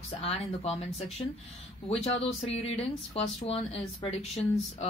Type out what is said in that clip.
And in the comment section. Which are those three readings? First one is predictions.